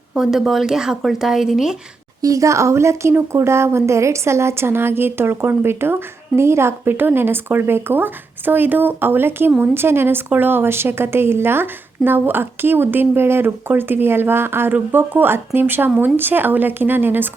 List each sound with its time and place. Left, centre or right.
0.1 s speech: centre
2.3 s a woman's voice: right
14.7 s speech: right